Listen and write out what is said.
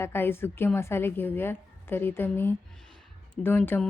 काही सुके मसाले घेऊया. तर इथं मी 2 चम्मच.